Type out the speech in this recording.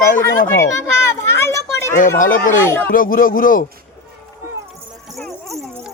পায়েলকে মাখাও। ভালো করে। এ ভালো করে ঘুরো ঘুরো ঘুরো।